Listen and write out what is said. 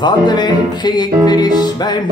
Van de week ging ik weer eens bij.